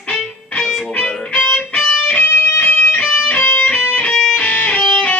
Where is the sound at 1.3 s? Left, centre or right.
Left.